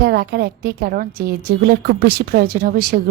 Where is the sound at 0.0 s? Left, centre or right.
Right.